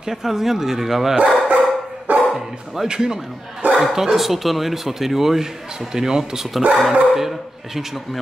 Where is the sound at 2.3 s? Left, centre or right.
Centre.